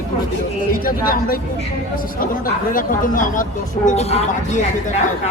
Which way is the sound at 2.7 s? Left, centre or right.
Left.